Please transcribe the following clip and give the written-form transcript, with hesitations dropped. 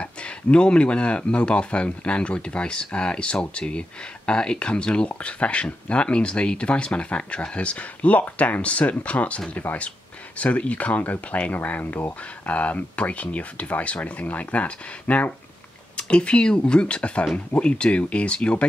Normally when a mobile phone, an Android device, is sold to you, it comes in a locked fashion. Now that means the device manufacturer has locked down certain parts of the device so that you can't go playing around or breaking your device or anything like that. Now, if you root a phone, what you do is you're